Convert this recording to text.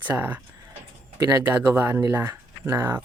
Sa pinaggagawaan nila na.